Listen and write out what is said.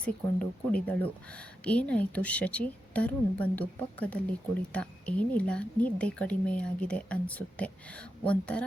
ಕೊಂಡು ಕುಡಿದಳು. ಏನಾಯಿತು ಶಚಿ? ತರುಣ್ ಬಂದು ಪಕ್ಕದಲ್ಲಿ ಕುಳಿತ. ಏನಿಲ್ಲ, ನಿದ್ದೆ ಕಡಿಮೆಯಾಗಿದೆ ಅನ್ಸುತ್ತೆ. ಒಂಥರ.